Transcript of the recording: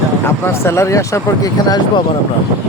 আপনার স্যালারি আসার পর কি এখানে আসবো আবার আমরা?